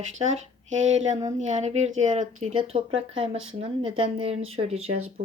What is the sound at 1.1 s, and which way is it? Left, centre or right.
Speech, right.